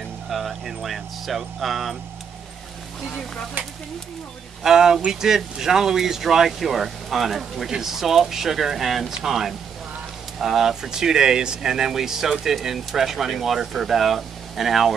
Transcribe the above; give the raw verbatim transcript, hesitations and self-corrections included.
Uh, in Lance. So um, Did you rub it with anything, or what did you uh, we did Jean Louis dry cure on it, which is salt, sugar, and thyme uh, for two days, and then we soaked it in fresh running water for about an hour.